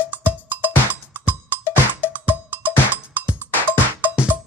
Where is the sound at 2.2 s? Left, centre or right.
Centre.